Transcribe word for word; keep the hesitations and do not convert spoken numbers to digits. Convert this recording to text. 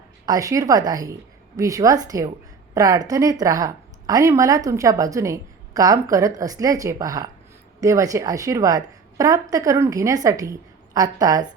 आशीर्वाद आहे. विश्वास ठेव, प्रार्थनेत राहा आणि मला तुमच्या बाजूने काम करत असल्याचे पहा. देवाचे आशीर्वाद प्राप्त करून घेण्यासाठी आत्ताच.